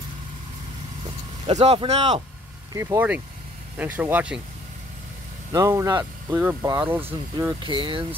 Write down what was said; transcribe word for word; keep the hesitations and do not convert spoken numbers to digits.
That's all for now. Keep hoarding. Thanks for watching. No, not beer bottles and beer cans.